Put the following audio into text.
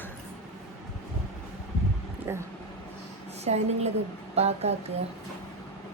സാധനങ്ങളൊക്കെ പാക്കാക്കുക.